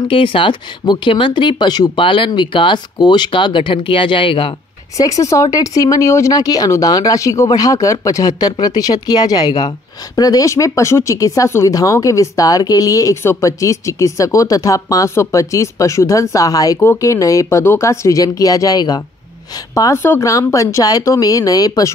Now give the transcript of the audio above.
के साथ मुख्यमंत्री पशुपालन विकास कोष का गठन किया जाएगा। Sex sorted semen योजना की अनुदान राशि को बढ़ाकर 75% किया जाएगा। प्रदेश में पशु चिकित्सा सुविधाओं के विस्तार के लिए 125 चिकित्सकों तथा 525 पशुधन सहायकों के नए पदों का सृजन किया जाएगा। 500 ग्राम पंचायतों में नए पशु